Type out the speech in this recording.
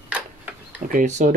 Okay, so